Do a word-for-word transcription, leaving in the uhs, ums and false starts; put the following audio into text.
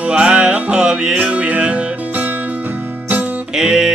I love you yet.